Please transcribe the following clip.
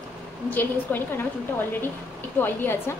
Jail use করিনি, কারণ আমার চুলটা অলরেডি একটু অয়েলি আছে।